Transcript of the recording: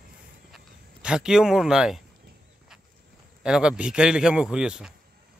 থাকিও মোৰ নাই, এনেকুৱা ভিখাৰী লেখীয়া মই ঘূৰি আছোঁ।